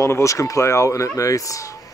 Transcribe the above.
One of us can play out in it, mate.